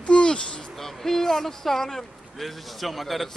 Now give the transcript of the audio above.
First, you understand him? Ladies and gentlemen, I gotta.